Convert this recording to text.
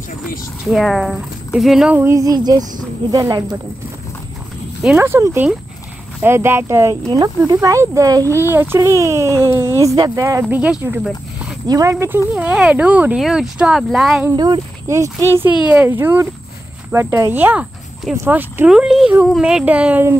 Yeah, if you know who is he, just hit the like button. You know something? That you know PewDiePie, he actually is the biggest YouTuber. You might be thinking, hey dude, you stop lying, dude. It's TCS, dude. But yeah, it was truly who made.